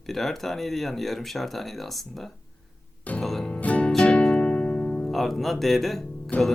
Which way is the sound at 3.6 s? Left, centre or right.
Left.